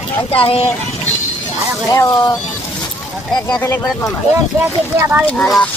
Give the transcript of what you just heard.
85, 90, 186 લઈ ભરત મામા. 186 થયા 22.